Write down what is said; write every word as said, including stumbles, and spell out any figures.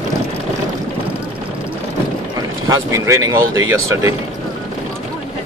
It has been raining all day yesterday.